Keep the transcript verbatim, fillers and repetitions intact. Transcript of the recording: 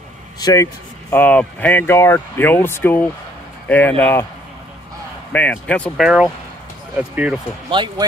Shaped uh, handguard, the old school, and uh, man, pencil barrel, that's beautiful. Lightweight.